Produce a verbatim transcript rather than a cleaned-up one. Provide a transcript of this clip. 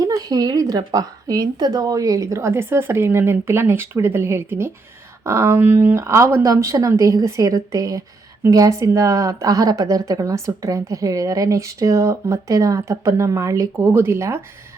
ಏನೋ ಹೇಳಿದ್ರಪ್ಪ, ಎಂಥದೋ ಹೇಳಿದರು, ಅದ ಹೆಸರು ಸರಿಯಾಗಿ ನಾನು ನೆನಪಿಲ್ಲ, ನೆಕ್ಸ್ಟ್ ವೀಡಿಯೋದಲ್ಲಿ ಹೇಳ್ತೀನಿ. ಆ ಒಂದು ಅಂಶ ನಮ್ಮ ದೇಹಕ್ಕೆ ಸೇರುತ್ತೆ ಗ್ಯಾಸಿಂದ ಆಹಾರ ಪದಾರ್ಥಗಳನ್ನ ಸುಟ್ಟರೆ ಅಂತ ಹೇಳಿದ್ದಾರೆ. ನೆಕ್ಸ್ಟ್ ಮತ್ತೆ ನಾನು ಆ ತಪ್ಪನ್ನು ಮಾಡಲಿಕ್ಕೆ ಹೋಗೋದಿಲ್ಲ.